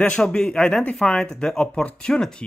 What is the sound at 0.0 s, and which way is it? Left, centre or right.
Speech, centre.